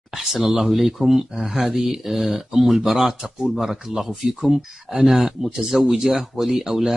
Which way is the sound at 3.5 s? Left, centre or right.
Centre.